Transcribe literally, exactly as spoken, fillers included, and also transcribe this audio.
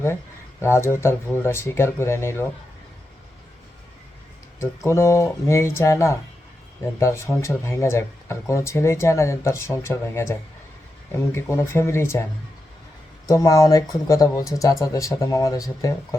রাজও তার ভুলটা স্বীকার করে নিল। তো কোনো মেয়েই চায় না যেন তার সংসার ভেঙে যাক, আর কোনো ছেলেই চায় না যেন তার সংসার ভেঙে যাক, এমনকি কোনো ফ্যামিলিই চায় না। তো মা অনেকক্ষণ কথা বলছে চাচাদের সাথে, মামাদের সাথে।